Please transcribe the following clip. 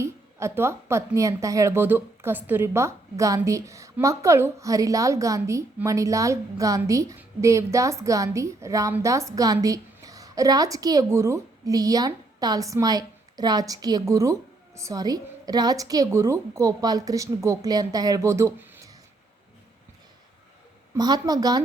ಅಥವಾ ಪತ್ನಿ ಅಂತ ಹೇಳ್ಬೋದು ಕಸ್ತೂರಿಬಾ ಗಾಂಧಿ. ಮಕ್ಕಳು ಹರಿಲಾಲ್ ಗಾಂಧಿ, ಮಣಿಲಾಲ್ ಗಾಂಧಿ, ದೇವದಾಸ್ ಗಾಂಧಿ, ರಾಮದಾಸ್ ಗಾಂಧಿ. ರಾಜಕೀಯ ಗುರು ಲಿಯಾನ್ ಟಾಲ್ಸ್ಮಾಯ್. ರಾಜಕೀಯ ಗುರು ಗೋಪಾಲ್ ಕೃಷ್ಣ ಗೋಖಲೆ ಅಂತ ಹೇಳ್ಬೋದು. ಮಹಾತ್ಮ ಗಾಂಧಿ.